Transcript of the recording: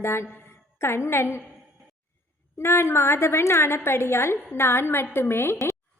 தான். கண்ணன். நான் மாதவன் ஆனபடியால் நான் மட்டுமே.